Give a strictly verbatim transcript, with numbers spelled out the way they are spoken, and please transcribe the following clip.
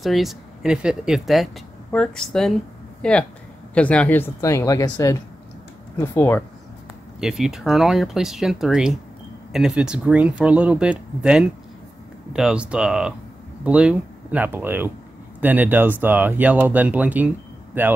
threes, and if it if that works, then yeah. Because now here's the thing, like I said before, if you turn on your PlayStation three, and if it's green for a little bit, then does the blue, not blue, then it does the yellow, then blinking. That